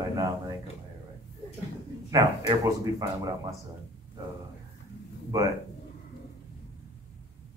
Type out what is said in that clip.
Like, nah, man, I ain't cut my hair right. Now, Air Force will be fine without my son. But.